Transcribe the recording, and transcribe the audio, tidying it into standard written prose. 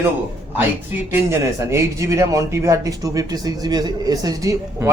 Lenovo i3 10 generation, 8 GB RAM, 1 TB hard disk, 256 GB SSD।